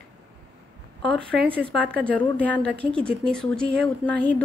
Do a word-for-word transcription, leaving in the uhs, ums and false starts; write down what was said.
और फ्रेंड्स, इस बात का ज़रूर ध्यान रखें कि जितनी सूजी है उतना ही।